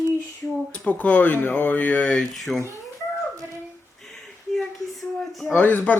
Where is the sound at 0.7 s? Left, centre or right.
Left.